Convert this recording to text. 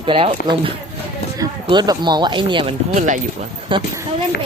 ไปแล้วลง กูแบบมองว่าไอเนี่ยมันพูดอะไรอยู่วะ เราเล่นไป